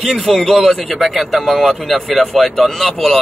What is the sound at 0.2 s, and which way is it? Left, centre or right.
Speech, centre.